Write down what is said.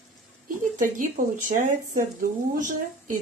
І тоді виходить дуже і